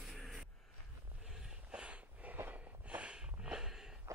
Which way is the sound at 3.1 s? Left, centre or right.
Centre.